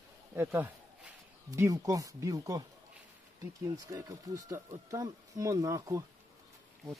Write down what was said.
Это Билко, пекинская капуста. Вот там Монако. Вот.